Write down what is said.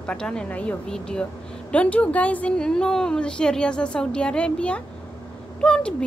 Patane na hiyo video. Don't you guys know sheria za Saudi Arabia? Don't be.